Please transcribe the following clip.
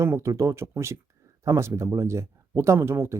종목들도 조금씩 담았습니다. 물론 이제 못 담은 종목도.